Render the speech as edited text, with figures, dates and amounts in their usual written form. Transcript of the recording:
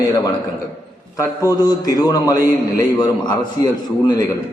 நேர வணக்கங்கள். தற்போது திருகோணமலையில் நிலை வரும் அரசியல் சூழ்நிலைகளும்.